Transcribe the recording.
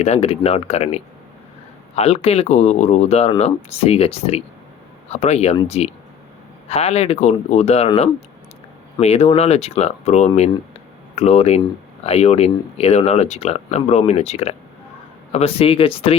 இதுதான் கிரிக்னார்ட் கரணி. அல்கைலுக்கு ஒரு உதாரணம் CH3, அப்புறம் Mg. ஹாலைடுக்கு ஒரு உதாரணம் நம்ம எது வேணாலும் வச்சுக்கலாம். Bromine, chlorine, iodine எது வேணாலும் வச்சுக்கலாம். நான் புரோமின் வச்சுக்கிறேன். அப்போ CH3.